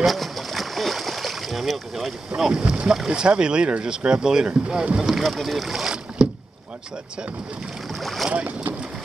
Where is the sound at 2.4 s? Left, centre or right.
Centre.